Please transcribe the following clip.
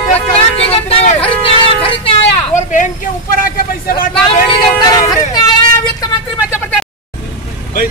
रतलाम की जनता को खरीदने आया, खरीदने आया। और बैंक के ऊपर आके पैसे बांटना, रतलाम की जनता को खरीदने आया वित्त मंत्री मध्य प्रदेश।